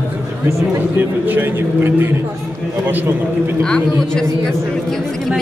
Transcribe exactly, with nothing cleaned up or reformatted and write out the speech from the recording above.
Закипятил этот чайник притырить. А во что нам кипяток? А мы вот сейчас в кастрюльке.